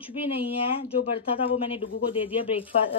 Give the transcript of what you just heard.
कुछ भी नहीं है, जो बढ़ता था वो मैंने डुगू को दे दिया ब्रेकफास्ट।